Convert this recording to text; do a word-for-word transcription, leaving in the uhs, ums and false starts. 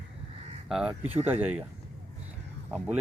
কিছুটা জায়গা বলে।